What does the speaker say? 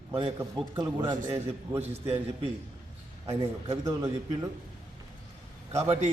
మన యొక్క బొక్కలు కూడా అంటే అని చెప్పి ఘోషిస్తే అని చెప్పి ఆయన కవితలో చెప్పిండు. కాబట్టి.